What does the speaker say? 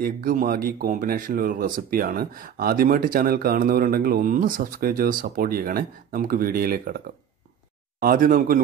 Egg Maggi കോമ്പിനേഷനിലൊരു റെസിപ്പിയാണ്. ആദ്യമായിട്ട് channel കാണുന്നവരുണ്ടെങ്കിൽ ഒന്ന് സബ്സ്ക്രൈബ് ചെയ്ത് സപ്പോർട്ട് ചെയ്യണേ. നമുക്ക് വീഡിയോയിലേക്ക് കടക്കാം. ആദ്യം നമുക്ക്